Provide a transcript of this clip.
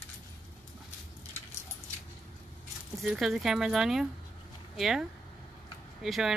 Is it because the camera's on you? Yeah? You're showing